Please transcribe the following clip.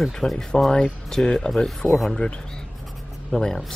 125 to about 400 milliamps.